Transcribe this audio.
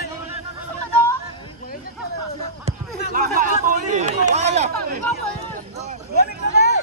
Làm lại cho tôi đi.